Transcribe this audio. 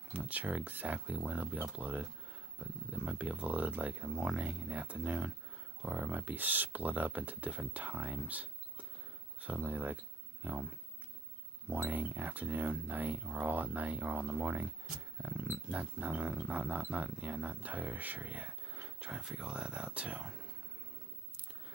I'm not sure exactly when it'll be uploaded, but it might be uploaded like in the morning, in the afternoon, or it might be split up into different times. So maybe like, you know, morning, afternoon, night, or all at night, or all in the morning. Um, not entirely sure yet. Trying to figure all that out too.